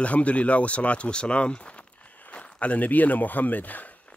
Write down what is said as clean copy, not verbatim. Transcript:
Alhamdulillah wa salatu wa salam ala Nabiyyina Muhammad.